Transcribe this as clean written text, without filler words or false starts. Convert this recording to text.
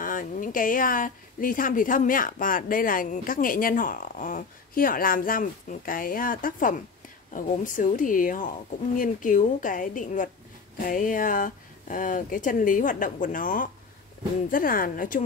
Những cái ly tham thủy thâm ấy ạ. Và đây là các nghệ nhân họ khi họ làm ra một cái tác phẩm gốm sứ thì họ cũng nghiên cứu cái định luật, cái chân lý hoạt động của nó. Rất là nói chung.